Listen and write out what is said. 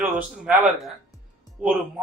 20 வருஷத்துக்கு மேல இருக்கேன். ஒரு